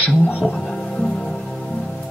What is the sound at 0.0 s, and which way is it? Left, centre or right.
Speech, centre.